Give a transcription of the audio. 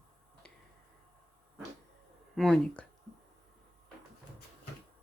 Моніка.